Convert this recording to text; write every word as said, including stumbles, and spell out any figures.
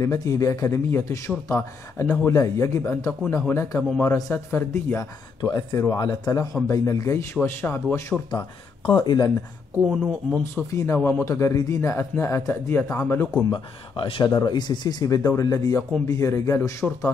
كلمته بأكاديمية الشرطة أنه لا يجب أن تكون هناك ممارسات فردية تؤثر على التلاحم بين الجيش والشعب والشرطة، قائلا: كونوا منصفين ومتجردين أثناء تأدية عملكم. وأشاد الرئيس السيسي بالدور الذي يقوم به رجال الشرطة.